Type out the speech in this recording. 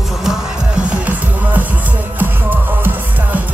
Over my hands, it's too much to say. I can't understand.